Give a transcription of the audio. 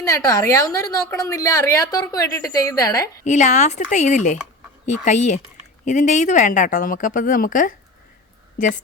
കേട്ടോ. അറിയാവുന്നവർ നോക്കണമെന്നില്ല, അറിയാത്തവർക്ക് വേണ്ടിയിട്ട് ചെയ്യുന്നതാണ്. ഈ ലാസ്റ്റത്തെ ഇതില്ലേ, ഈ കയ്യ്, ഇതിന്റെ ഇത് വേണ്ട കേട്ടോ നമുക്ക്. അപ്പോൾ ഇത് നമുക്ക് ജസ്റ്റ്